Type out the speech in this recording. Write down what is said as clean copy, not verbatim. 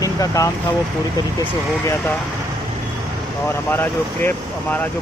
का काम था वो पूरी तरीके से हो गया था और हमारा जो